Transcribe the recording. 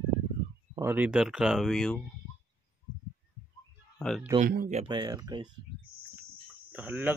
और इधर का व्यू और जूम हो गया भाई यार कैसे। तो हेलो।